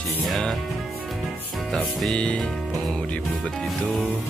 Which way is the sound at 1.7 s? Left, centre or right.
Centre.